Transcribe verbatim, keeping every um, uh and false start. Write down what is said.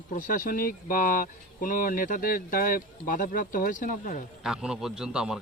প্রশাসনিক বা কোনো নেতাদের দ্বারা বাধাপ্রাপ্ত হয়েছেন আপনারা? এখনো পর্যন্ত আমার।